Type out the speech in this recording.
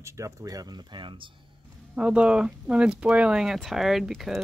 Much depth we have in the pans. Although when it's boiling, it's hard because